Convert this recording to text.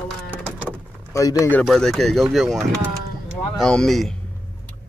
Oh, you didn't get a birthday cake. Go get one. On me.